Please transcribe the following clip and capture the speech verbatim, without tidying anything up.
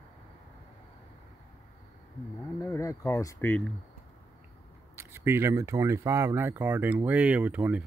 I know that car's speeding. Speed limit twenty-five, and that car doing way over twenty-five.